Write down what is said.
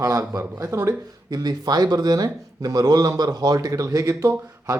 ಹಾಳಾಗಬಾರ್ದು, ಆಯಿತಾ? ನೋಡಿ, ಇಲ್ಲಿ 5 ಬರ್ದೇನೆ. ನಿಮ್ಮ ರೋಲ್ ನಂಬರ್ ಹಾಲ್ ಟಿಕೆಟಲ್ಲಿ ಹೇಗಿತ್ತು ಹಾಗೆ.